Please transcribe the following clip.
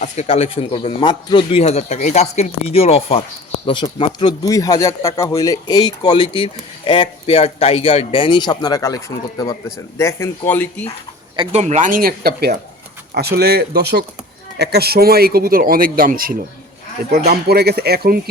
আজকে কালেকশন করবেন মাত্র 2000 টাকা। এটা আজকের ভিডিওর অফার দর্শক, মাত্র 2000 টাকা হইলে এই কোয়ালিটির এক পেয়ার টাইগার ড্যানিশ আপনারা কালেকশন করতে পারতেছেন। দেখেন কোয়ালিটি, একদম রানিং একটা পেয়ার। আসলে দর্শক, একটা সময় এই কবুতর অনেক দাম ছিল, এরপর দাম পড়ে গেছে। এখন।